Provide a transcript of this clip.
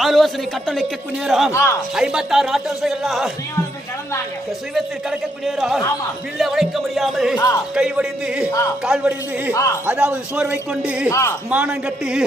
ஆலோசனை கட்டளைக்கு நேரம் 56 ஆட்டோசைகள்லாம் சுயத்தில் கலக்கக்கூடிய நேரம் வில்ல உடைக்க முடியாமல் கை வடிந்து கால் வடிந்து அதாவது சோர்வை கொண்டு மானம் கட்டி.